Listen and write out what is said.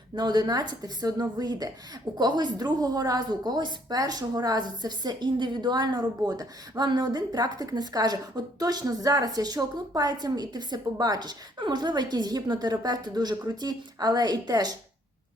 На 11 все одно вийде. У когось з другого разу, у когось з першого разу. Це все індивідуальна робота. Вам не один практик не скаже: от точно зараз я щелкну пальцем, і ти все побачиш. Ну, можливо, якісь гіпнотерапевти дуже круті, але і теж.